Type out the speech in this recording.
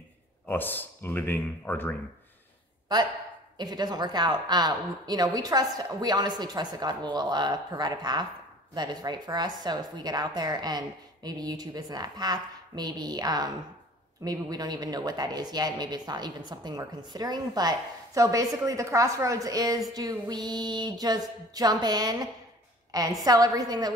us living our dream. But if it doesn't work out, you know, we honestly trust that God will provide a path that is right for us. So if we get out there and maybe YouTube isn't that path, maybe we don't even know what that is yet. Maybe it's not even something we're considering. But so basically the crossroads is, do we just jump in and sell everything that